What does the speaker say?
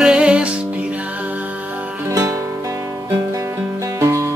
Respirar.